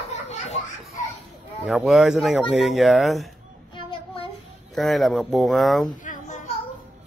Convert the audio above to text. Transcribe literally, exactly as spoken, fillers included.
Ngọc ơi, sao nay Ngọc hiền vậy? Có ai làm Ngọc buồn không? Không.